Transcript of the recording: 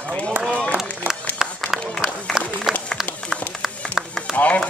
Auch